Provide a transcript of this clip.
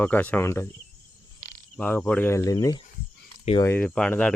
అవకాశం ఉంటుంది. బాగా పొడిగా వెళ్ళింది. ఇగో ఇది పండదాడు.